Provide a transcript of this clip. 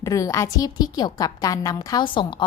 หรืออาชีพที่เกี่ยวกับการนำเข้าส่งอ